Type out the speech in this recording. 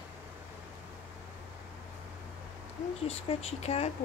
There's your scratchy cardboard.